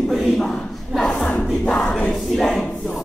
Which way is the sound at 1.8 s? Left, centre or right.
Centre.